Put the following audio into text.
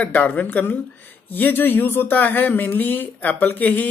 Darwin colonel. ये जो use होता है मेनली एप्पल के ही।